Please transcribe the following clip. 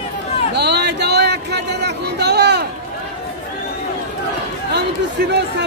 Давай, давай, акада нахон, давай. Ам ту синоса.